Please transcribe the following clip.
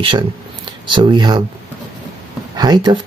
So we have height of